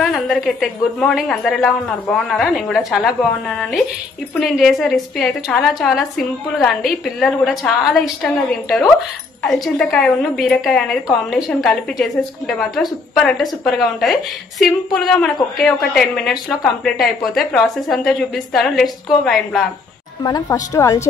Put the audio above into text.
అందరికైతే good morning. అందరు ఎలా ఉన్నారు? బాగున్నారా? నేను కూడా చాలా బాగున్నానండి. ఇప్పుడు నేను చేసే రెసిపీ అయితే చాలా చాలా సింపుల్గా అండి, పిల్లలు కూడా చాలా ఇష్టంగా తింటారు. అలచింతకాయ ఉన్న బీరకాయ అనేది కాంబినేషన్ కలిపి చేసేసుకుంటే మాత్రం సూపర్ అంటే సూపర్గా ఉంటుంది. సింపుల్గా మనకు ఒకే ఒక 10 మినిట్స్లో కంప్లీట్ అయిపోతే ప్రాసెస్ అంతా చూపిస్తాను. Let's go wine blog. మనం ఫస్ట్.